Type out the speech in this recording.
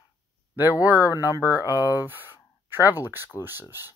There were a number of travel exclusives.